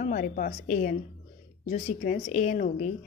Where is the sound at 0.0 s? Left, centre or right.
Left.